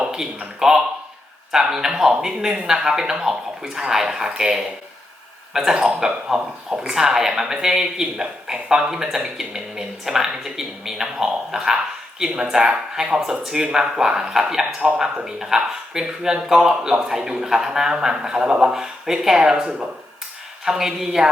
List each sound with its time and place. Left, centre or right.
0.0 s speech: centre
20.7 s speech: centre